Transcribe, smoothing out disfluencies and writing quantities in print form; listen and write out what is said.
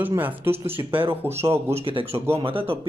Με αυτούς τους υπέροχους όγκους και τα εξογκώματα τα οποία